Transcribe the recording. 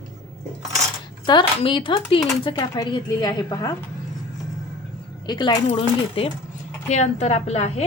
तर मी इथं 3 inch cap height घेतलेली आहे. पहा, एक लाईन ओढून घेते. हे अंतर आपलं आहे.